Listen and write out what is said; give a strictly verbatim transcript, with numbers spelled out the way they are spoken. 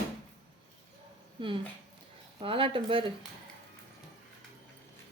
ம், வாலாட்டம் பாரு.